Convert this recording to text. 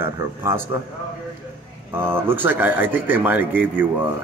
Got her pasta. Looks like I think they might have gave you